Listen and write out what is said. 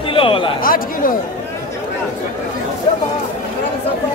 Kilo वाला 8 kilo.